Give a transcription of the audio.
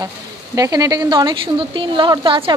দেখেন এটা কিন্তু অনেক সুন্দর, তিন লহর তো আছে।